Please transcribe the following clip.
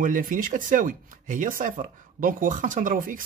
L'infini اش كتساوي؟ هي صفر. Donc واخا تنضربو في x.